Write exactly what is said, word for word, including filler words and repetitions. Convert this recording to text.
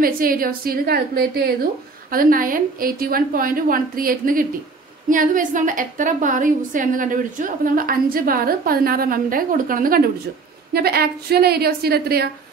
വെച്ച് area of steel calculate ചെയ്തു. അത് nine eighty one point one three എയ്റ്റിന് കിട്ടി. ഇനി അത് വെച്ച് നമ്മൾ എത്ര ബാർ യൂസ് ചെയ്യണമെന്ന് കണ്ടുപിടിച്ചു. അപ്പോൾ നമ്മൾ അഞ്ച് ബാർ പതിനാറ് എം എമ്മിന്റെ കൊടുക്കണമെന്ന് കണ്ടുപിടിച്ചു. ഇനി അപ്പോൾ actual area of steel എത്രയാ?